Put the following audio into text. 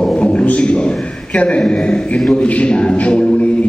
Conclusivo, che avvenne il 12 maggio, un lunedì.